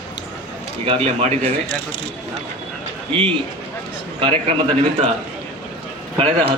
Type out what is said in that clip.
ಈಗಾಗಲೇ ಮಾಡಿದ್ದೇವೆ. ಈ ಕಾರ್ಯಕ್ರಮದ ನಿಮಿತ್ತ ಕಳೆದ